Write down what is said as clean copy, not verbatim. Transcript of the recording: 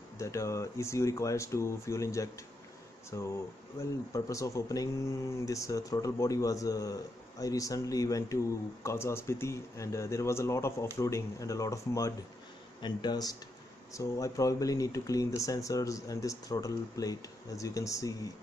that ECU requires to fuel inject. So, well, purpose of opening this throttle body was I recently went to Kaza Spiti and there was a lot of off-roading and a lot of mud and dust. So I probably need to clean the sensors and this throttle plate, as you can see.